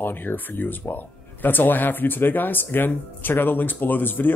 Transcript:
On here for you as well. That's all I have for you today, guys. Again, check out the links below this video.